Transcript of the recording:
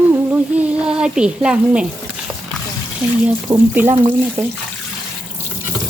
ลุยลาย ปี้ล้างหื้อแม่ ชัยภูมิ ปี้ล้างมือแม่ตวย